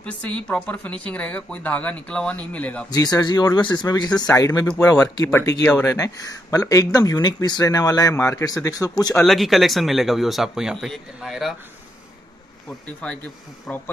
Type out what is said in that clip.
Piece से ही proper finishing रहेगा, कोई धागा निकला हुआ नहीं मिलेगा। जी सर जी। और बस इसमें भी जैसे साइड में भी पूरा वर्क की पट्टी किया हुआ रहना है, मतलब एकदम यूनिक पीस रहने वाला है। मार्केट से देख सकते हो कुछ अलग ही कलेक्शन मिलेगा व्यूअर्स आपको यहाँ पे। एक नायरा 45 के प्रॉपर।